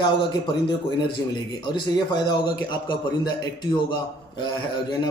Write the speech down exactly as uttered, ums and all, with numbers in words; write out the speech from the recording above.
होगा कि परिंदे को एनर्जी मिलेगी और इससे ये फ़ायदा होगा कि आपका परिंदा एक्टिव होगा, जो है ना।